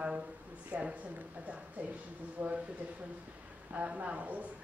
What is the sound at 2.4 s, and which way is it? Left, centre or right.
Speech, right.